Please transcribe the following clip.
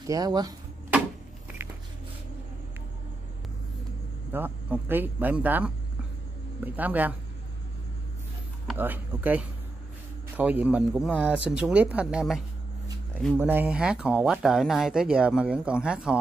Giá quá. Đó, 1 kg 78 gram. Rồi, ok. Thôi vậy mình cũng xin xuống clip hết anh em ơi. Tại bữa nay hát hò quá trời, nay tới giờ mà vẫn còn hát hò.